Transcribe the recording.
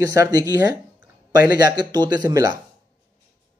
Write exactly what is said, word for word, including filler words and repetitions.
शर्त एक ही है, पहले जाके तोते से मिला।